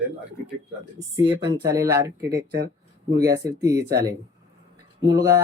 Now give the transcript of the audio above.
Architect चालेल. CA पण चालेल, आर्किटेक्चर मुलगी असेल तीही चालेल. मुलगा.